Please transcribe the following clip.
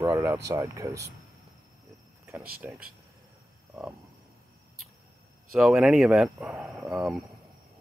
Brought it outside because it kind of stinks. So in any event,